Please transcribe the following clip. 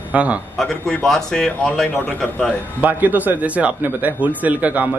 हाँ हाँ। अगर कोई बाहर से ऑनलाइन ऑर्डर करता है। बाकी तो सर जैसे आपने बताया होलसेल का काम है।